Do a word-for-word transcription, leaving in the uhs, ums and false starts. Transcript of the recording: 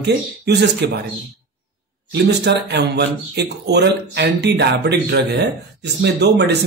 के यूजेस के बारे में। ग्लिमिस्टार एम वन एक oral anti diabetic drug है जिसमें दो मेडिसिन।